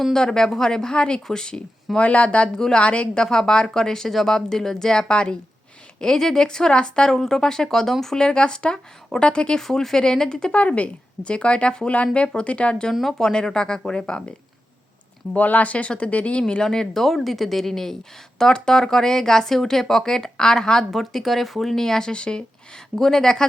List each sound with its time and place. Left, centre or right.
0.1 s speech: centre
2.0 s speech: left
2.6 s speech: centre
2.8 s speech: left
7.2 s speech: centre
9.6 s speech: centre
10.5 s speech: left
12.9 s speech: centre
13.1 s speech: centre
15.4 s speech: left
16.6 s speech: centre
20.9 s speech: centre; by 22.4 s left
23.0 s speech: centre